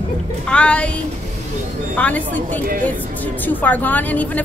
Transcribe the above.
I honestly think it's too far gone, and even if